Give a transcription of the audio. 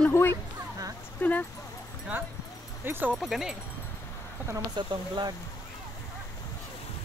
Huy. Ha? Ito na. Ha? Ay, sawa pa gani. Pata naman sa tong vlog.